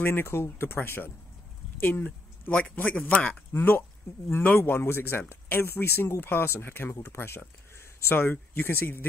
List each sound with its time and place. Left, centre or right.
0.0 s speech: left
1.8 s a sound: left
2.6 s a man's voice: left
3.5 s speech: left